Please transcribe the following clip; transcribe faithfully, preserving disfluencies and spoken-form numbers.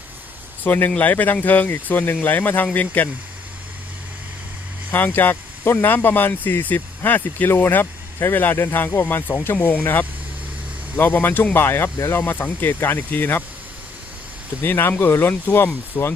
ส่วนหนึ่งไหลไปทางเทิงอีกส่วนหนึ่งไหลมาทางเวียงแก่น ห่างจากต้นน้ำประมาณ สี่สิบถึงห้าสิบ กิโลนะครับ ใช้เวลาเดินทางก็ประมาณ สอง ชั่วโมงนะครับ เราประมาณช่วงบ่ายครับ เดี๋ยวเรามาสังเกตการณ์อีกทีนะครับ จุดนี้น้ำก็เอ่อล้นท่วมสวน